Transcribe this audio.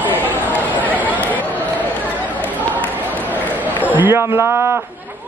Diamlah.